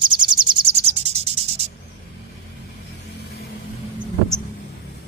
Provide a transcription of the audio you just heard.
(no speech)